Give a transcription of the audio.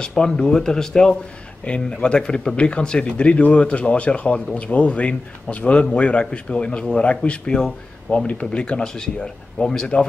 Span doelwitte gestel en wat ek vir die publiek gaan sê, die drie doelwitte wat ons laas jaar gehad het, ons wil wen, ons wil 'n mooi rugby speel en ons wil rugby speel waarmee die publiek kan assosieer, waarmee Suid-Afrika.